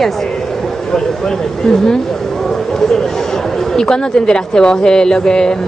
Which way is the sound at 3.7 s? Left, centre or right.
Centre.